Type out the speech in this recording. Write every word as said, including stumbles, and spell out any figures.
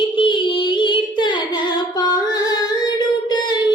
కీర్తన పాడుట.